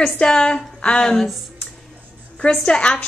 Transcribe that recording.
Krista. Krista actually.